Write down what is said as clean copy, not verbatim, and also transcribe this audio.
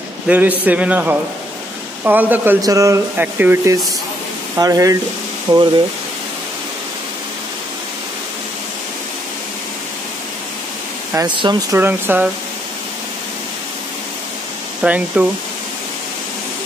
There is seminar hall. All the cultural activities are held over there. And some students are trying to.